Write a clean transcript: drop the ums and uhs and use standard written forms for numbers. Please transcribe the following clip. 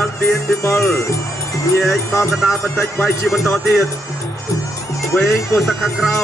មានវិបុលញែកមកកណ្ដាលបន្តិចវាយជាបន្តទៀតវែងពោះទឹកខាងក្រោម។